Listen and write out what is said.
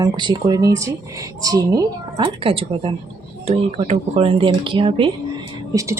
কুচি করে নিয়েছি, চিনি আর কাজু বাদাম। তো এই কটা উপকরণ দিয়ে আমি কীভাবে মিষ্টি।